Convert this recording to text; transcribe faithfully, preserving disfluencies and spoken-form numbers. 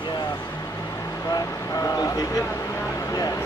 Yeah, but uh, They take it? Yes.